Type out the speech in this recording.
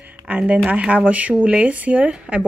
And then I have a shoelace here. I